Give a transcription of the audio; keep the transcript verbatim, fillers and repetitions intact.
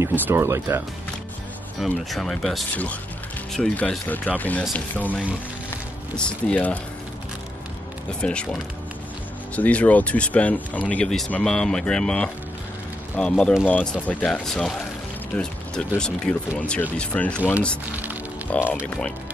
You can store it like that. I'm gonna try my best to show you guys without dropping this and filming. This is the, uh, the finished one. So these are all too spent. I'm gonna give these to my mom, my grandma, uh, mother-in-law, and stuff like that. So there's there's some beautiful ones here. These fringed ones. Oh, let me point.